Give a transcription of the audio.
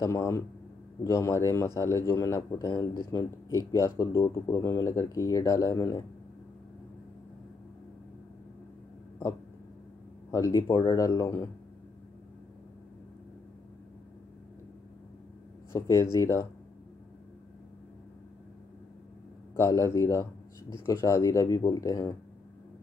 तमाम जो हमारे मसाले जो मैंने आपको बताए हैं, जिसमें एक प्याज को दो टुकड़ों में मैंने करके ये डाला है मैंने। अब हल्दी पाउडर डाल रहा हूँ मैं, सफ़ेद ज़ीरा, काला ज़ीरा जिसको शाह ज़ीरा भी बोलते हैं।